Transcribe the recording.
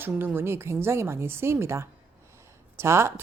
중등문이 굉장히 많이 쓰입니다. 자,